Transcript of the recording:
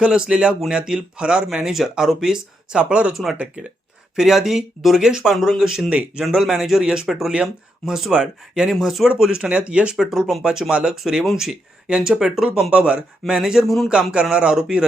असलेल्या गुन्ह्यातील फरार मॅनेजर आरोपीस सापळा रचून अटक केले. फिर्यादी दुर्गेश पांडुरंग शिंदे, जनरल मॅनेजर, यश पेट्रोलियम, म्हसवड यांनी म्हसवड पोलीस ठाण्यात यश पेट्रोल पंपाचे मालक सूर्यवंशी यांच्या पेट्रोल पंपावर मॅनेजर म्हणून काम करणारा आरोपी.